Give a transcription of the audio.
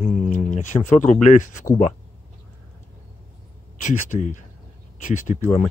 700 рублей с куба. Чистый, чистый.